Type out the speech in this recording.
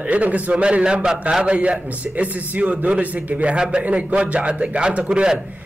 Ciidanka Somaliland baa qaadaya mise SSC oo doonaysa gebi ahaanba inay Gooja Cadde gacanta ku dhigaan?